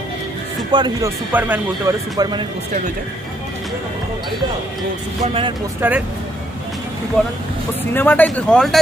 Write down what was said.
Super hero Superman বলতে পারো, সুপারম্যানের poster রয়েছে। তো সুপারম্যানের পোস্টারের কি বলেন, ও সিনেমাটাই হলটাই।